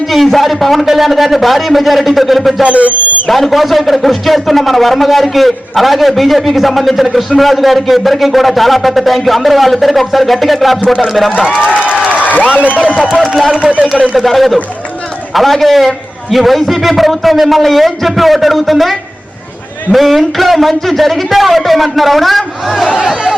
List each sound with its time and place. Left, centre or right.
0.1 s a sound: centre
0.9 s a man's voice: centre
2.6 s a man's voice: right
3.2 s a man's voice: centre
12.1 s a sound: left
13.1 s a man's voice: centre
13.6 s a man's voice: right
14.2 s a man's voice: centre